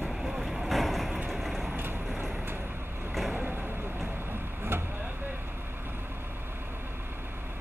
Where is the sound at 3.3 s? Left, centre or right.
Right.